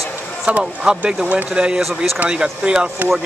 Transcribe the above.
Talk about how big the win today is over East County. You got 3 out of 4.